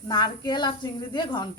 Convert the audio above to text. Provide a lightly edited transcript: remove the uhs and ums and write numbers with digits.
নারকেল আর চিংড়ি দিয়ে ঘন্ট।